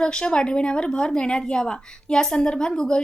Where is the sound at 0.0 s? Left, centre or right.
Centre.